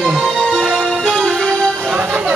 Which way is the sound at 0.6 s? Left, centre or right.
Centre.